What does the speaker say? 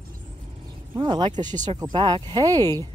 Oh, I like that she circled back. Hey,